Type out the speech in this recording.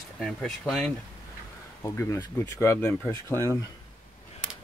And pressure cleaned. I'll give them a good scrub, then pressure clean them.